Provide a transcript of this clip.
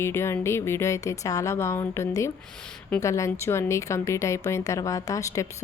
Video అండి. Video అయితే చాలా బాగుంటుంది. ఇంకా లంచ్ అన్నీ కంప్లీట్ అయిపోయిన తర్వాత స్టెప్స్.